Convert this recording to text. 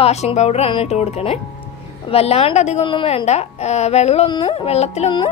Washing പൗഡറാണ് ഇട്ട് കൊടുക്കണേ. വല്ലാണ്ട് അധികമൊന്നും വേണ്ട, വെള്ളത്തിലൊന്ന്.